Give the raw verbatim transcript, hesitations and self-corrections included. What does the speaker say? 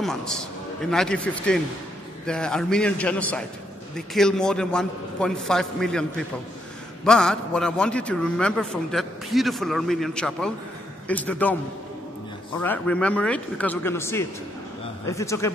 Ottomans in nineteen fifteen, the Armenian genocide. They killed more than one point five million people. But what I want you to remember from that beautiful Armenian chapel is the dome. Yes. All right, remember it because we're gonna see it. Uh-huh. If it's okay.